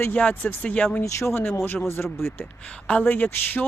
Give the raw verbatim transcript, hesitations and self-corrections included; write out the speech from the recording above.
Я, це все я, ми нічого не можемо зробити. Але якщо